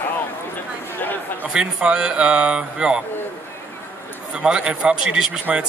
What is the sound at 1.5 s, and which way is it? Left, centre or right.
A man's voice, centre.